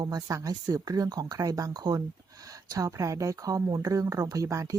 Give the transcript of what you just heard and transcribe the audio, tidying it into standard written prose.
มาสั่งให้สืบเรื่องของใครบางคน ช่อแพรได้ข้อมูลเรื่องโรงพยาบาลที่